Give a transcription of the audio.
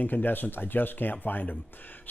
Incandescents. I just can't find them.